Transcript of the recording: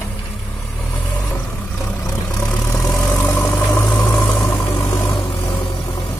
(no speech)